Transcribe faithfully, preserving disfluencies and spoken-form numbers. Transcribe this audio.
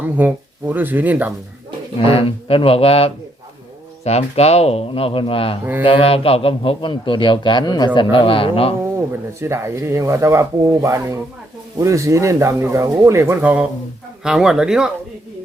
หกปู่ฤาษีนี่ดำ แม่นเพิ่นบอกว่า สามเก้าเนาะเพิ่นว่า แต่ว่าเก้ากับหกมันตัวเดียวกันว่าซั่นแล้วว่าเนาะ โอ้เป็นเสียดายอยู่ดิยังว่าแต่ว่าปู่บานนี้ปู่ฤาษีนี่ดำนี่ก็โอ้เลขเพิ่นเขาหางวดแล้วดิเนาะ